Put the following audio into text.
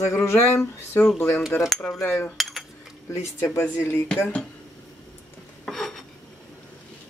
Загружаем все в блендер. Отправляю листья базилика.